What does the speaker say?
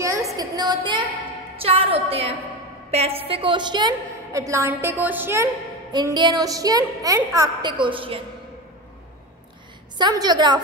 कितने होते हैं? चार होते हैं, Pacific Ocean, Atlantic Ocean, Indian Ocean and Arctic Ocean. Some